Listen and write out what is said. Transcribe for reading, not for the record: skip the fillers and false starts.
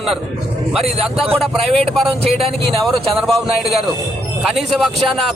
ఉన్నారు. మరి ఇదంతా కూడా ప్రైవేట్ పరం చేయడానికి ఈయన ఎవరు? చంద్రబాబు నాయుడు గారు. కనీస పక్షాన.